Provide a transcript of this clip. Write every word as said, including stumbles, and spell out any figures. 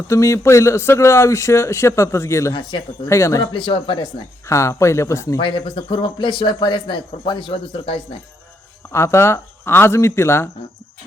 तुम्ही पहिलं सगळं आयुष्य शेतातच गेलं. हा, शेतात. आहे का नाही? खुरपल्याशिवाय पर्यायच नाही. हा, पहिल्यापासून. पहिल्यापासून खुरपल्याशिवाय पर्यायच नाही, खुरपाण्याशिवाय दुसरं काहीच नाही. आता आज मी तिला.